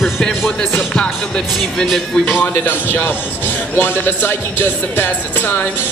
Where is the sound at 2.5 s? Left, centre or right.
Left.